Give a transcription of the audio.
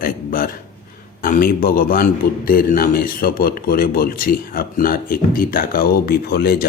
একবার। আমি ভগবান বুদ্ধের নামে শপথ করে বলছি, আপনার একটি টাকাও বিফলে।